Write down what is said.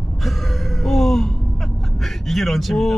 이게 런치입니다.